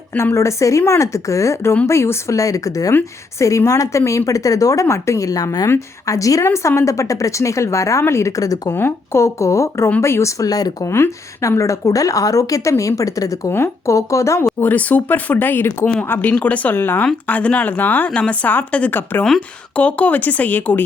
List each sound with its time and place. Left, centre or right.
0.2 s speech: left
6.4 s speech: left
8.4 s speech: left
8.7 s speech: left
10.4 s speech: left
10.8 s speech: left
14.6 s a woman's voice: left